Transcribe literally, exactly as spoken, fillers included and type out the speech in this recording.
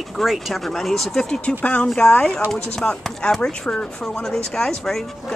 Great temperament. He's a fifty-two pound guy, uh, which is about average for, for one of these guys. Very good.